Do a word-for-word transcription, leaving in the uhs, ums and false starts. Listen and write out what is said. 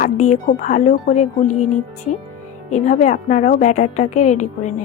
হাত দিয়ে খুব ভালো করে গুলিয়ে নিচ্ছি। এভাবে আপনারাও ব্যাটারটাকে রেডি করে নেবেন।